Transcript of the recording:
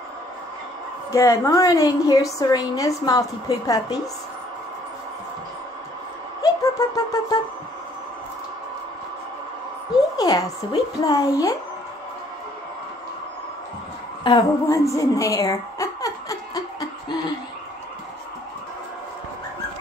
Good morning. Here's Serena's Maltipoo puppies. Hey, pup, pup, pup, pup, pup. Yeah, so we playing. Oh, one's in there.